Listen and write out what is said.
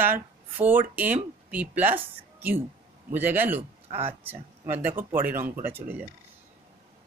4 m p plus q। বোঝা গেল? আচ্ছা, এবার দেখো পরের অঙ্কটা চলে যাও।